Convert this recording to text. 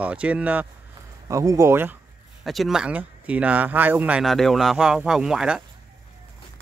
Ở trên Google nhá, trên mạng nhá, thì là hai ông này là đều là hoa hồng ngoại đấy.